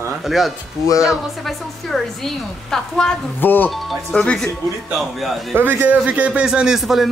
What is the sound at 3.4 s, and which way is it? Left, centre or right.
Speech, left.